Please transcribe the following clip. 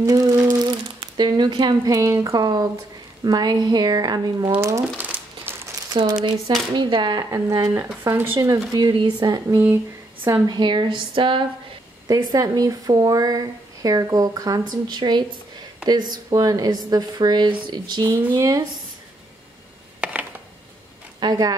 Their new campaign called My Hair a Mi Modo. So they sent me that, and then Function of Beauty sent me some hair stuff. They sent me 4 hair goal concentrates. This one is the Frizz Genius. I got